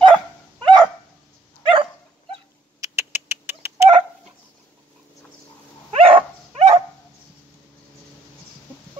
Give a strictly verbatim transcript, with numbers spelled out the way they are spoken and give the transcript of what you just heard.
(no speech)